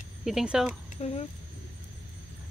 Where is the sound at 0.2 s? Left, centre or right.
Centre.